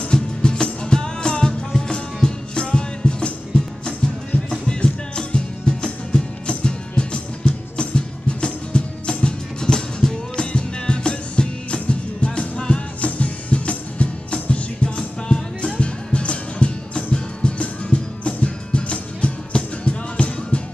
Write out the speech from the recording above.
I can't try to live in this town, but it never seemed to have passed. She gone by, darling.